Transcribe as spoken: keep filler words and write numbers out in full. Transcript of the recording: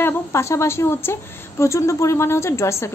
এবং পাশাপাশি হচ্ছে প্রচণ্ড পরিমাণে হচ্ছে ডার্ক সার্কেল।